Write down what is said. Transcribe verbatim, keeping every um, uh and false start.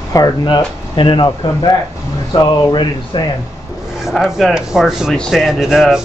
harden up, and then I'll come back when it's all ready to sand. I've got it partially sanded up.